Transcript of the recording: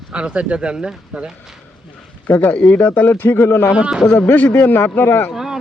আরো চারটা দেন না তাহলে। কাকা এইটা তাহলে ঠিক হলো না আমার। আচ্ছা, বেশি দেন না আপনারা।